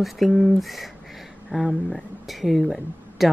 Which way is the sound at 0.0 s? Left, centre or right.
Centre.